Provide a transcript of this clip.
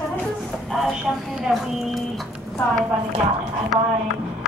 So this is a shampoo that we buy by the gallon. I buy